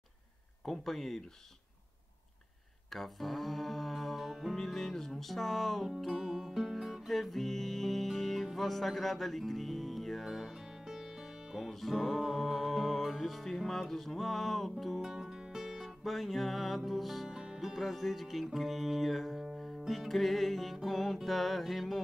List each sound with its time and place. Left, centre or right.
0.7 s speech: centre
2.9 s music: centre
4.6 s music: centre
7.1 s music: centre
11.5 s music: centre
15.2 s music: right
15.6 s music: centre
16.0 s music: centre